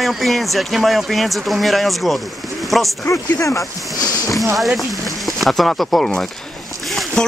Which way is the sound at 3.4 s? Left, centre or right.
Left.